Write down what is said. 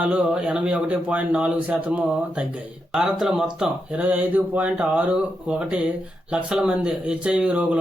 81.4% తగ్గాయి. భారత్లో మొత్తం 25.61 లక్షల మంది HIV రోగులు.